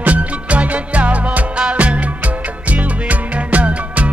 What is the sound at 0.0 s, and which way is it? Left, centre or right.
Music, right.